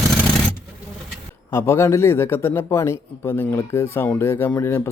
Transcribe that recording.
അപ്പോൾ കണ്ടില്ലേ, ഇതൊക്കെ തന്നെ പണി. ഇപ്പോൾ നിങ്ങൾക്ക് സൗണ്ട് കേൾക്കാൻ വേണ്ടിയാണ് ഇപ്പോൾ.